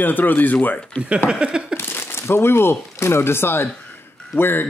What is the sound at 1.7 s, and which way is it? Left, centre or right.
Speech, left.